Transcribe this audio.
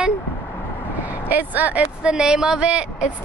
It's the name of it. It's